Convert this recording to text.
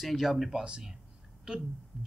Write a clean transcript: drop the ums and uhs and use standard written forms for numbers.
हैं या आप नेपाल से हैं। तो।